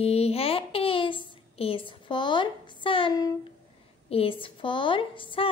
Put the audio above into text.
ये है S, S for sun, S for sun.